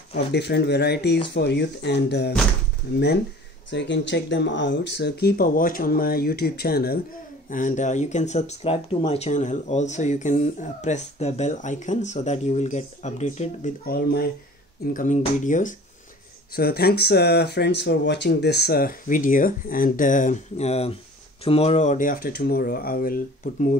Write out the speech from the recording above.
of different varieties for youth and men. So you can check them out. So keep a watch on my YouTube channel, and you can subscribe to my channel. Also, you can press the bell icon so that you will get updated with all my incoming videos. So thanks friends for watching this video, and tomorrow or day after tomorrow I will put more.